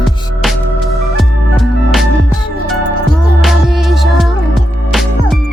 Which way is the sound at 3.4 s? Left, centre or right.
Centre.